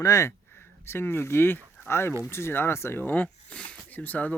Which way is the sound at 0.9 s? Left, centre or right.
Left.